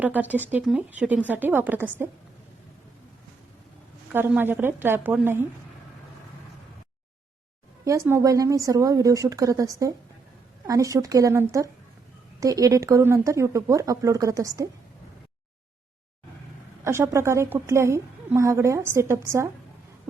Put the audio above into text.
प्रकारची स्टिक मी शूटिंगसाठी वापरत असते, कारण माझ्याकडे ट्रायपॉड नाही. याच मोबाईलने मी सर्व व्हिडिओ शूट करत असते आणि शूट केल्यानंतर ते एडिट करून नंतर यूट्यूबवर अपलोड करत असते. अशा प्रकारे कुठल्याही महागड्या सेटअपचा.